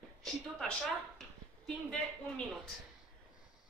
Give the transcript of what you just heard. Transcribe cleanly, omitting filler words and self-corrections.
Și tot așa, timp de un minut.